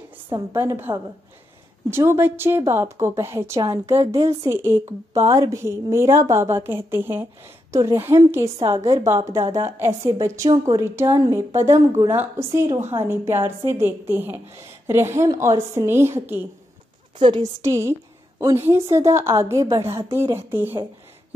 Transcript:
संपन्न भव। जो बच्चे बाप को पहचान कर दिल से एक बार भी मेरा बाबा कहते हैं तो रहम के सागर बाप दादा ऐसे बच्चों को रिटर्न में पदम गुणा उसे रूहानी प्यार से देखते हैं। रहम और स्नेह की सृष्टि उन्हें सदा आगे बढ़ाती रहती है।